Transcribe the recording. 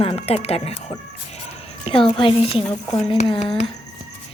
หมากัดกันนะคน เราภายในเสียงรบกวนด้วยนะ